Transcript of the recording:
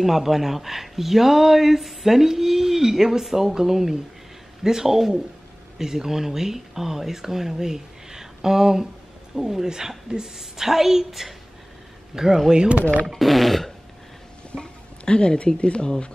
My bun out. Y'all, it's sunny. It was so gloomy. This whole, is it going away? Oh, it's going away. Ooh, this is tight. Girl, wait, hold up. I gotta take this off.